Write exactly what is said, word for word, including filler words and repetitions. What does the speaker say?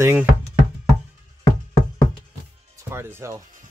Thing. It's hard as hell.